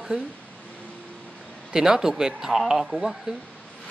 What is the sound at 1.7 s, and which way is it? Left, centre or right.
Speech, centre.